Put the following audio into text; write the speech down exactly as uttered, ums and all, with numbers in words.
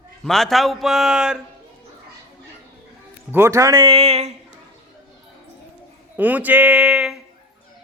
માથા ઉપર, ગોઠણે, ઊંચે.